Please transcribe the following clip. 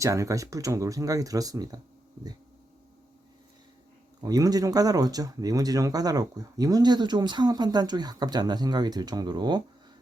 않을까 싶을 정도로 생각이 들었습니다. 네. 이 문제 좀 까다로웠죠. 네, 이 문제 좀 까다로웠고요. 이 문제도 좀 상황 판단 쪽에 가깝지 않나 생각이 들 정도로.